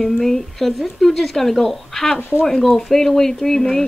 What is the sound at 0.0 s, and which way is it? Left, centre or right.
A woman's voice, centre.